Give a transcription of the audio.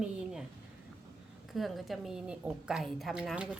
มีเนี่ย เครื่องก็จะมีนี่อกไก่ทำน้ำก๋วย